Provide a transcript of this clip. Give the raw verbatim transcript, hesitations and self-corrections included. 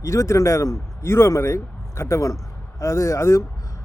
இருபத்தி ரெண்டாயிரம் யூரோ வரை கட்ட வேணும். அதாவது அது.